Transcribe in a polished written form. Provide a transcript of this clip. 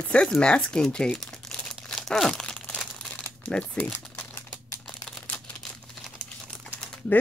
It says masking tape. Oh, let's see.